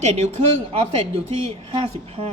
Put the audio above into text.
7 นิ้วครึ่ง offset อยู่ที่ 55